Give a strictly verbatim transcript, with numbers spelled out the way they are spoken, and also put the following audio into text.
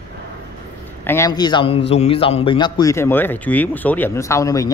Anh em khi dòng dùng cái dòng bình ắc quy thế mới phải chú ý một số điểm như sau cho mình nhé.